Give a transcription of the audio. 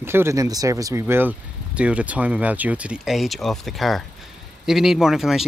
Included in the service, we will do the timing belt due to the age of the car. If you need more information,